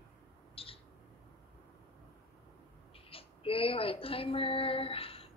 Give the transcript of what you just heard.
Okay, my timer.